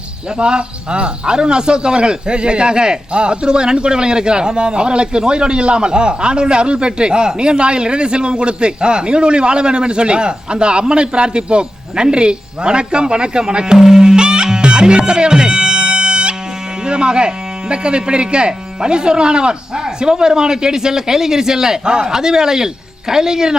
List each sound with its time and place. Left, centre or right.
0.3 s speech: right
13.7 s music: right
16.8 s speech: right